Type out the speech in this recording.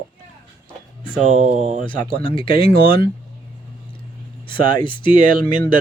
So sa ako nang gikaingon sa STL Mindanao.